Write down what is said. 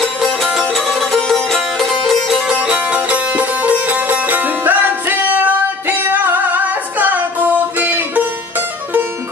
Τα ξέρω.